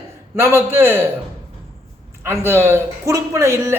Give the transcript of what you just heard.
நமக்கு அந்த குடுப்பினை இல்லை.